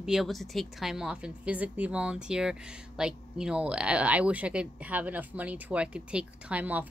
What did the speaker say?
Be able to take time off and physically volunteer. Like, you know, I wish I could have enough money to where I could take time off.